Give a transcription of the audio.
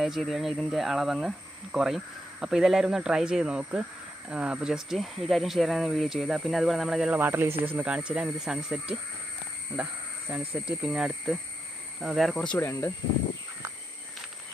ചെയ്ത് കഴിഞ്ഞാൽ ഇതിന്റെ അളവങ്ങ് കുറയും. അപ്പോൾ ഇതെല്ലാവരും ഒന്ന് ട്രൈ ചെയ്ത് നോക്ക്. അപ്പോൾ ജസ്റ്റ് ഈ കാര്യം ഷെയർ ചെയ്യുന്ന വീഡിയോ ചെയ്താൽ. പിന്നെ അതുപോലെ നമ്മുടെ കയ്യിലുള്ള water leaves just ഒന്ന് കാണിച്ചു തരാം. ഇത് സൺസെറ്റ് ഉണ്ടാ, സൺസെറ്റ്. പിന്നെ അടുത്ത് വേറെ കുറച്ചുകൂടെ ഉണ്ട്.